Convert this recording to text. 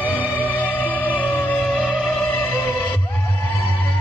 (no speech)